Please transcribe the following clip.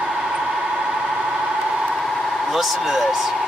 Listen to this.